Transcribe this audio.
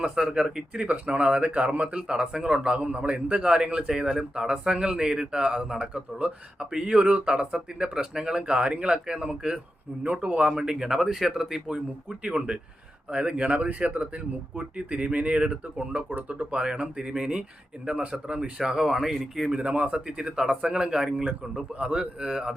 നക്ഷത്രക്കാർക്ക് ഇച്ചിരി പ്രശ്നമാണ്. അതായത് കർമ്മത്തിൽ തടസ്സങ്ങളുണ്ടാകും. നമ്മൾ എന്ത് കാര്യങ്ങൾ ചെയ്താലും തടസ്സങ്ങൾ നേരിട്ട് അത് നടക്കത്തുള്ളൂ. അപ്പോൾ ഈ ഒരു തടസ്സത്തിന്റെ പ്രശ്നങ്ങളും കാര്യങ്ങളൊക്കെ നമുക്ക് മുന്നോട്ട് പോകാൻ വേണ്ടി ഗണപതി ക്ഷേത്രത്തിൽ പോയി മുക്കുറ്റി കൊണ്ട്, അതായത് ഗണപതി ക്ഷേത്രത്തിൽ മുക്കുറ്റി തിരുമേനിയുടെ അടുത്ത് കൊണ്ടു കൊടുത്തിട്ട് പറയണം, തിരുമേനി എന്റെ നക്ഷത്രം വിശാഖമാണ്, എനിക്ക് മിഥുനമാസത്തിൽ ഇച്ചിരി തടസ്സങ്ങളും കാര്യങ്ങളൊക്കെ ഉണ്ട്, അത്.